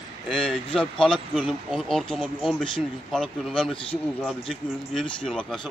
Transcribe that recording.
Güzel bir parlak görünüm, ortalama bir 15-20 gibi parlak görünüm vermesi için uygulanabilecek bir ürün diye düşünüyorum arkadaşlar.